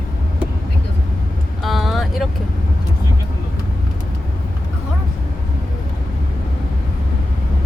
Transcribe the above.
당겨서. 아, 이렇게. 걸었어.